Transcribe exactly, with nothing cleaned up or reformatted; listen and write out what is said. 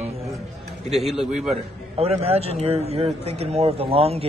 Yeah. He did. He looked way better. I would imagine you're you're thinking more of the long game.